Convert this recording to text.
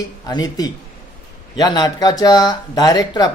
आणि ती या नाटकाच्या डायरेक्टर.